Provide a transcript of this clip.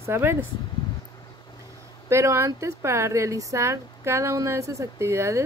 Saberes. Pero antes, para realizar cada una de esas actividades,